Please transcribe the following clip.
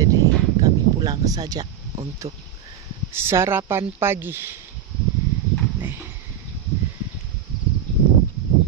Jadi kami pulang saja untuk sarapan pagi. Nih.